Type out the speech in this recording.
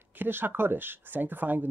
Kiddush HaKodesh, sanctifying the